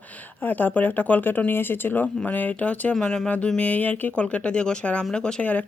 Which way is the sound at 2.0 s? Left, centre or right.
Left.